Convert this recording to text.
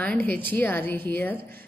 And HERE here.